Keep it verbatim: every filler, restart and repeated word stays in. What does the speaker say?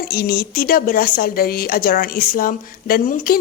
Ini tidak berasal dari ajaran Islam dan mungkin.